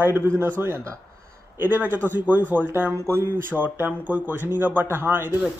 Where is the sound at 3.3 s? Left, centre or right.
Right.